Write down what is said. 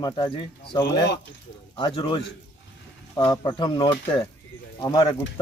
માતાજી સૌને. આજ રોજ પ્રથમ નોરતે અમારે ગુપ્તા.